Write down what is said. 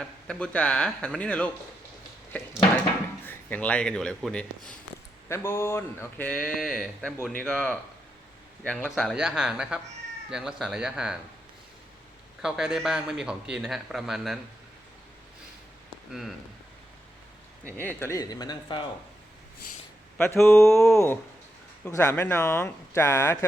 แต้มบุญจ๋าหันมานี่หน่อยลูก เฮ้ยยังไล่กันอยู่เลยคู่นี้ แต้มบุญโอเค แต้มบุญนี่ก็ ยังรักษาระยะห่างนะครับ ยังรักษาระยะห่าง เข้าใกล้ได้บ้างไม่มีของกินนะฮะ ประมาณนั้น นี่จอรี่นี่มานั่งเฝ้า ปะทู ลูกสาวแม่น้องจ๋าเธอ